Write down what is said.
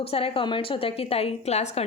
खूप साऱ्या कमेंट्स होत्या की ताई, क्लास.